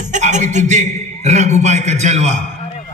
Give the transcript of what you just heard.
अभी तू देख रघुभाई का जलवा.